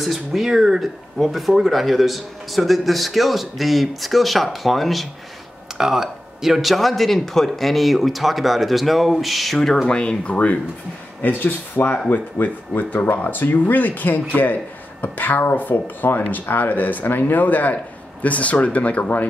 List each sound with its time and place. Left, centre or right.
0.0 s speech: centre
9.8 s speech: left
11.2 s speech: left